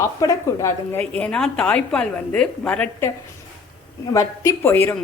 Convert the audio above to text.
சாப்பிடக்கூடாதுங்க. ஏன்னா தாய்ப்பால் வந்து வற்றி போயிருங்க.